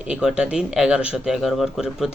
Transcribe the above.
এই কয়টা দিন 1111 বার করে প্রতি।